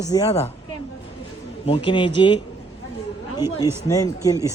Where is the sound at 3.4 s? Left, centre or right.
Centre.